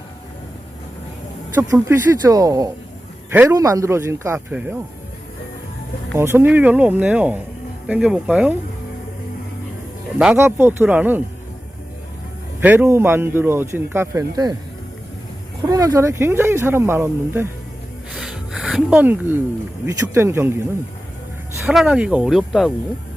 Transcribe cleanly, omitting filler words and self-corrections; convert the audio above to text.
저 불빛이 저 배로 만들어진 카페예요. 손님이 별로 없네요. 땡겨볼까요? 나가보트라는 배로 만들어진 카페인데 코로나 전에 굉장히 사람 많았는데 한번 그 위축된 경기는 살아나기가 어렵다고.